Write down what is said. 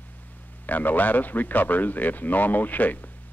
And the lattice recovers its normal shape.